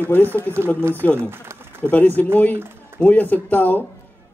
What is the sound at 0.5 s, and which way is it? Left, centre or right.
Speech, right.